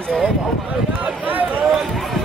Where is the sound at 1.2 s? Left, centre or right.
Right.